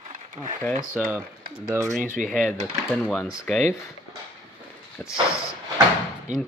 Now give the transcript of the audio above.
Okay, so the rings we had, the thin ones gave. It's in.